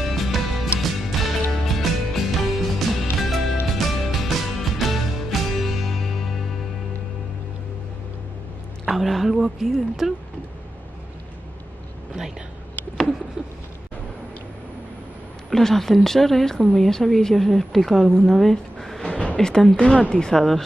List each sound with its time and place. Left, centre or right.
0.0 s music: centre
8.8 s a woman's voice: centre
15.5 s a woman's voice: centre
19.0 s a sound: left
19.8 s speech: centre